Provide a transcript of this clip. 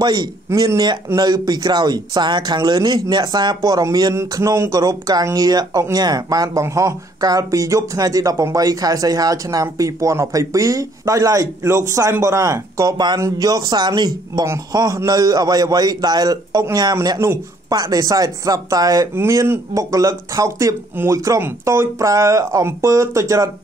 3មានអ្នកនៅពីក្រោយ។ សារខាងលើនេះ អ្នកសារព័ត៌មានក្នុងគោរពការងារអង្គញាបានបង្ហោះកាលពីយប់ថ្ងៃទី18ខែសីហាឆ្នាំ2022។ ដោយឡែកលោកសែមបូរ៉ាក៏បានយកសារនេះបង្ហោះនៅអ្វីៗដែលអង្គញាម្នាក់នោះបដិសេធ ស្រាប់តែមានបុគ្គលិកថោកទាបមួយក្រុមតូចប្រើអំពើទុច្ចរិត។